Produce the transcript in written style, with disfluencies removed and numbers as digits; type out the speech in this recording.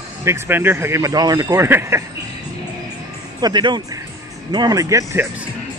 Big spender. I gave him $1.25. But they don't normally get tips.